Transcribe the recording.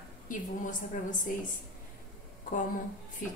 E vou mostrar pra vocês como fica.